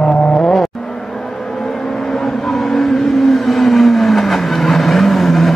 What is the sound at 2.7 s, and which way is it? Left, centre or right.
Vehicle, centre.